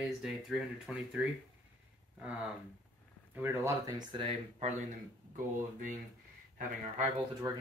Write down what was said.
Is day 323. And we did a lot of things today, partly in the goal of having our high voltage working.